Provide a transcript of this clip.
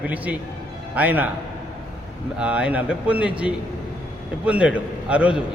పిలిచి ఆయన మెప్పొందాడు ఆ రోజు.